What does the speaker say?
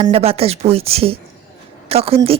ঠান্ডা বাতাস বইছে। তখন।